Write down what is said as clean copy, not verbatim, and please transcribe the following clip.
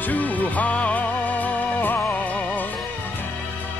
Too hard.